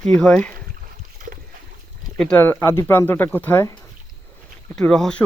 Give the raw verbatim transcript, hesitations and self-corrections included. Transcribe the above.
কি হয়, এটার আদি প্রান্তটা কোথায়, একটু রহস্য।